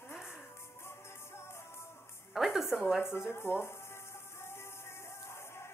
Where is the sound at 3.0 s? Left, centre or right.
Left.